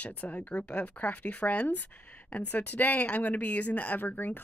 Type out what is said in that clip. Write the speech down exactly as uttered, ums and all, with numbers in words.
It's a group of crafty friends. And so today I'm gonna be using the Evergreen